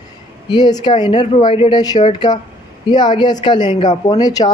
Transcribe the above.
ये इसका inner provided है शर्ट का। ये आ गया इसका लहंगा, 3.75।